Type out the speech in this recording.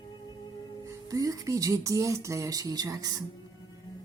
Büyük bir ciddiyetle yaşayacaksın.